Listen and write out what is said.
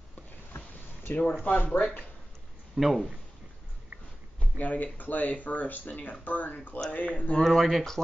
Do you know where to find brick? No. You got to get clay first, then you got to burn clay, and then Where do I get clay?